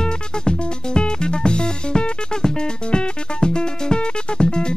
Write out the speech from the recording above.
(no speech)